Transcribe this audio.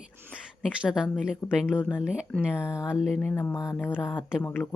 Next ಅದಾದಮೇಲೆ ಬೆಂಗಳೂರಿನಲ್ಲಿ ಅಲ್ಲೇ ನಮ್ಮ ಮನೆಯವರ ಅತ್ತೆ ಮಗಳು.